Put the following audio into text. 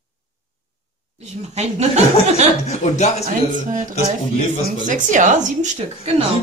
Ich meine. Und da ist wieder 1, 2, 3, das Problem, was 4, 5, 6, ja, 7 Stück, genau.